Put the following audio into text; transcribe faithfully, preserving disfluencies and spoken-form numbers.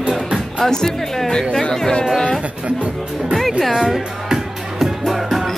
Oh, superleuk. Dankjewel. Kijk nou.